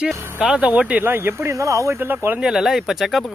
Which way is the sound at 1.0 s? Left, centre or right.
Right.